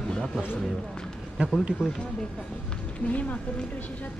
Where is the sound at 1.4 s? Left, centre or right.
Right.